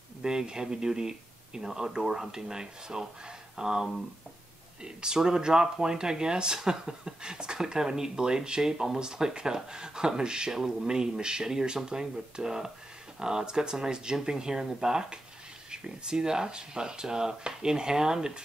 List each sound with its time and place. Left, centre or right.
0.2 s speech: centre